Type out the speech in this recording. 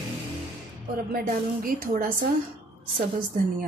और अब मैं डालूंगी थोड़ा सा सब्ज़ धनिया।